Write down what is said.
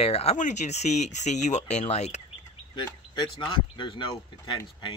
I wanted you to see you in like. It's not. There's no intense pain.